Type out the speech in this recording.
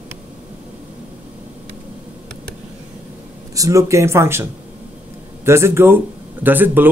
This is loop gain function. Does it blow